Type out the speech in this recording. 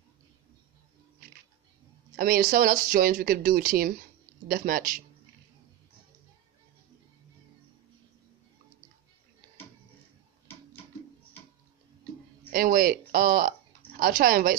I mean, if someone else joins, we could do a team deathmatch. And wait, I'll try to invite.